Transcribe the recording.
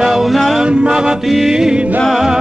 Un alma batida.